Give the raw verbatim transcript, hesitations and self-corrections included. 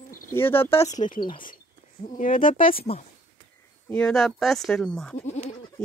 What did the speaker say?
You're the best little lassie. You're the best mommy. You're the best little mommy.